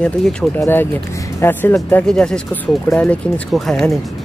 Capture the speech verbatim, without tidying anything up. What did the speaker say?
तो ये छोटा रह गया। ऐसे लगता है कि जैसे इसको सोकड़ा है, लेकिन इसको है नहीं।